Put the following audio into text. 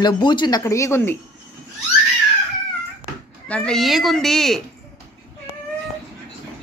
బూచుంది, అక్కడ ఈగుంది, దాంట్లో ఈగుంది.